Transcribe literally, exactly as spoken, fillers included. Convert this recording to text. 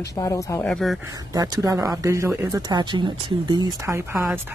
Bottles. However, that two dollar off digital is attaching to these Tide Pods.